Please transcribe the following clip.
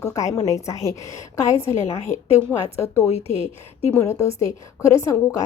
काय म्हणायचं आहे, काय झालेलं आहे? तेव्हाच तो इथे ती म्हणत असते, खरं सांगू का?